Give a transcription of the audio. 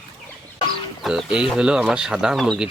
তো এই হলো আমার সাদা মুরগিটি।